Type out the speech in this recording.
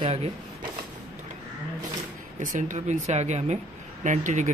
आगे, ये centre pin से आगे हमें 90 डिग्री।